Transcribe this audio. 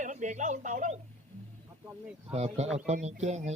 มันเบรกแล้วมันเบาแล้ว ครับ ก็เอาก้อนยังแจ้งให้